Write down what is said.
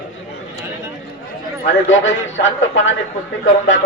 आणि दोघंही शांतपणाने कुस्ती करून दाखव.